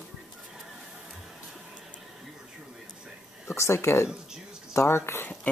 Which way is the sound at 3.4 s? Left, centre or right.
Left.